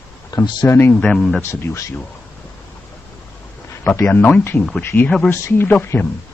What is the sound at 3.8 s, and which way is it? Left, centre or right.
Speech, left.